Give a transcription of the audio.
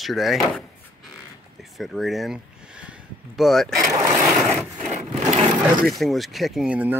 Yesterday, they fit right in, but everything was kicking in the